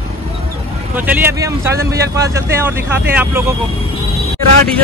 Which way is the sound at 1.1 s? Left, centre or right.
Centre.